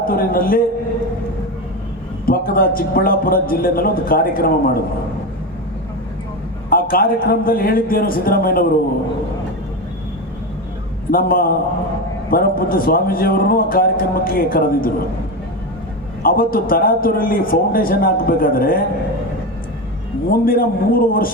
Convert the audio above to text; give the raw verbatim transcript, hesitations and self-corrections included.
ತರಾತುರಿನಲ್ಲಿ ಪಕ್ಕದ ಚಿಕ್ಕಬಳ್ಳಾಪುರ ಜಿಲ್ಲೆನಲ್ಲಿ ಒಂದು ಕಾರ್ಯಕ್ರಮ ಮಾಡಿದ್ರು. ಆ ಕಾರ್ಯಕ್ರಮದಲ್ಲಿ ಹೇಳಿದ್ದೇನು ಸಿದ್ದರಾಮಯ್ಯನವರು? ನಮ್ಮ ಪರಮಪೂಜ್ಯ ಸ್ವಾಮೀಜಿಯವರನ್ನು ಆ ಕಾರ್ಯಕ್ರಮಕ್ಕೆ ಕರೆದಿದ್ದರು. ಅವತ್ತು ತರಾತುರಲ್ಲಿ ಫೌಂಡೇಶನ್ ಹಾಕಬೇಕಾದ್ರೆ ಮುಂದಿನ ಮೂರು ವರ್ಷ.